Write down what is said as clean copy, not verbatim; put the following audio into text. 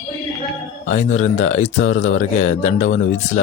500ರಿಂದ 5,000ದವರೆಗೆ ದಂಡವನ್ನು ವಿಧಿಸಲಾಗುತ್ತದೆ.